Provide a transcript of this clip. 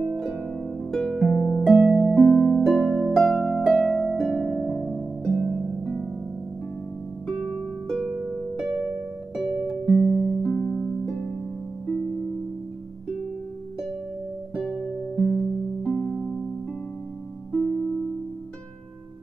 (no speech)